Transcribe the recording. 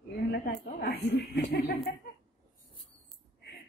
Là sai có rồi.